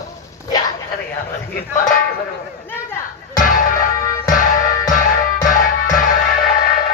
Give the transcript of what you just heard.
क्या करे यार? ले जा।